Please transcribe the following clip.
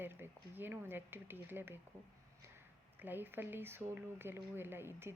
ಇರಬೇಕು, ಏನೋ ಒಂದು ಆ್ಯಕ್ಟಿವಿಟಿ ಇರಲೇಬೇಕು. ಲೈಫಲ್ಲಿ ಸೋಲು ಗೆಲುವು ಎಲ್ಲ ಇದ್ದಿದ್ದೇ.